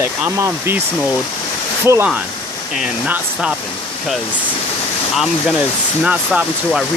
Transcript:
I'm on beast mode, full on, and not stopping, because I'm gonna not stop until I reach.